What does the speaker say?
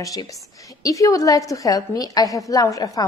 If you would like to help me, I have launched a